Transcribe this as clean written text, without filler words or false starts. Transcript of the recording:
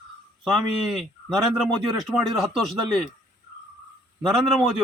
ಸ್ವಾಮಿ ನರೇಂದ್ರ ಮೋದಿಯವರು ಎಷ್ಟು ಮಾಡಿದರು 10 ವರ್ಷದಲ್ಲಿ? ನರೇಂದ್ರ ಮೋದಿ.